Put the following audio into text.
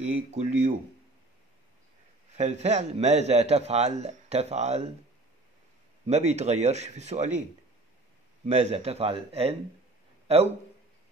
إيه كل يوم؟ فالفعل ماذا تفعل، تفعل ما بيتغيرش في السؤالين، ماذا تفعل الآن أو.